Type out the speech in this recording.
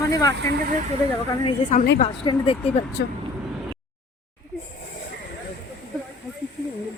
মানে বাস স্ট্যান্ডে চলে যাবো, কারণ এই যে সামনেই বাস স্ট্যান্ড দেখতেই পাচ্ছ।